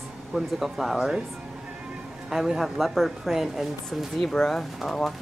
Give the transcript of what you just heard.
Whimsical flowers. And we have leopard print and some zebra. I'll walk